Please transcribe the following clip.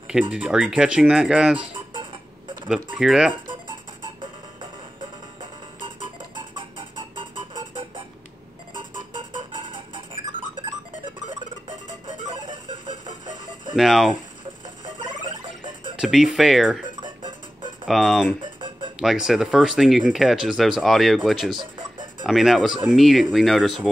Are you catching that, guys? Hear that? Now, to be fair, like I said, the first thing you can catch is those audio glitches. I mean, that was immediately noticeable.